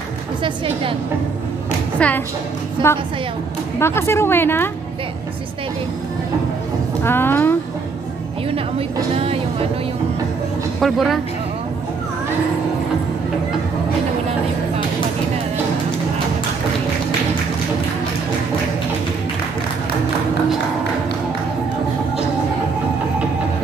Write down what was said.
Isa siya dyan. Sa sasayaw. Baka si Rowena? Hindi, si Steady. Ah. Ayun, naamoy ko na yung ano, yung... Pulbura? Oo. Ay, nawala na yung tao kanina.